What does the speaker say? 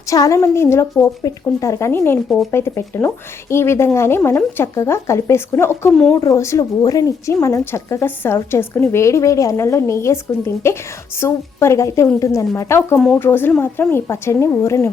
చాలామంది ఇందులో పోపు పెట్టుకుంటారు, కానీ నేను పోపు అయితే పెట్టను. ఈ విధంగానే మనం చక్కగా కలిపేసుకుని ఒక 3 రోజులు ఊరనిచ్చి మనం చక్కగా సర్వ్ చేసుకుని వేడి వేడి అన్నంలో నెయ్యి వేసుకుని తింటే సూపర్గా అయితే ఉంటుందన్నమాట. ఒక 3 రోజులు మాత్రం ఈ పచ్చడిని ఊరనివ్వాలి.